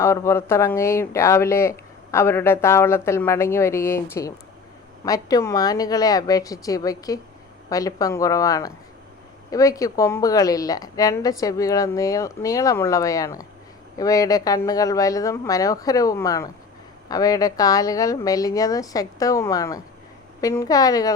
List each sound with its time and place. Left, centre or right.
0.0 s speech: centre